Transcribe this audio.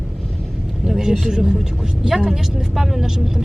Я вже дуже хочу куштувати. Я, звісно, не впевнена, що ми там.